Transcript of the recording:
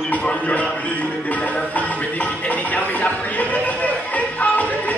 From your Ready for any girl with a pray.